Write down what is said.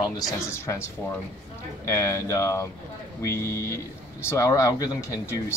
From the census transform, and so our algorithm can do